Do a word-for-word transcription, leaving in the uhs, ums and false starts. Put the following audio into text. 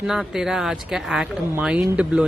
ना तेरा आज का act mind blowing.